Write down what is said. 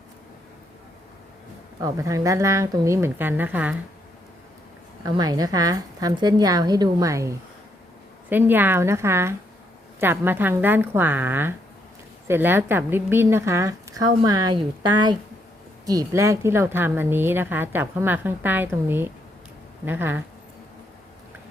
ออกมาทางด้านล่างตรงนี้เหมือนกันนะคะ เอาใหม่นะคะทำเส้นยาวให้ดูใหม่ เส้นยาวนะคะ จับมาทางด้านขวา เสร็จแล้วจับริบบิ้นนะคะ เข้ามาอยู่ใต้ กีบแรกที่เราทำอันนี้นะคะ จับเข้ามาข้างใต้ตรงนี้ นะคะ